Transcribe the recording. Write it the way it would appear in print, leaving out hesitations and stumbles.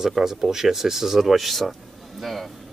Заказа получается, если за 2 часа. Да.